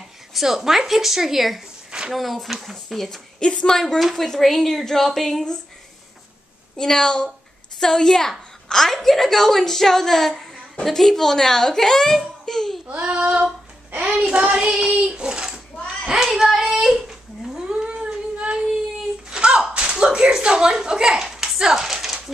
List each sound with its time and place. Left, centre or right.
0.3 s speech: centre
1.9 s a sound: centre
2.1 s speech: centre
3.3 s a woman's voice: centre
6.8 s a woman's voice: centre
13.1 s child singing: right
14.1 s child singing: centre
16.3 s child singing: centre
17.6 s a sound: centre
19.3 s slap: centre